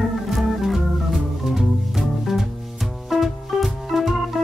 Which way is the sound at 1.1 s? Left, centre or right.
Centre.